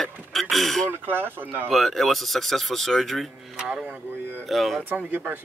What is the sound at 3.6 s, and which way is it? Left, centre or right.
Speech, centre.